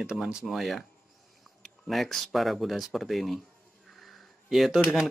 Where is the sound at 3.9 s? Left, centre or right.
Centre.